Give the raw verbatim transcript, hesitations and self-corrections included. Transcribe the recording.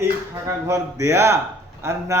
এই ফাঁকা ঘর দেয়া আর না।